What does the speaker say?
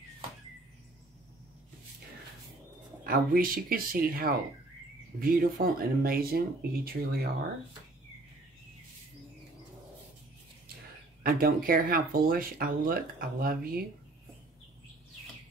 I wish you could see how beautiful and amazing you truly are. I don't care how foolish I look, I love you.